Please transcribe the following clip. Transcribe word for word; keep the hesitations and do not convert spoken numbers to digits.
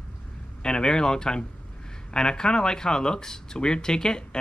In a very long time. And I kinda like how it looks. It's a weird ticket.